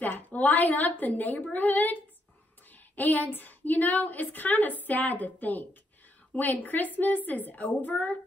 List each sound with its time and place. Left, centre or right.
0.0 s a woman's voice: left
2.7 s a sound: left
3.3 s a woman's voice: left